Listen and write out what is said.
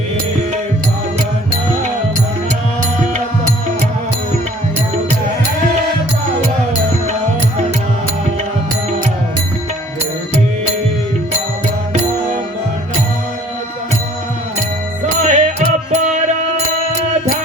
साहे अपराध.